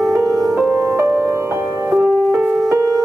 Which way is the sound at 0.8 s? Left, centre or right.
Right.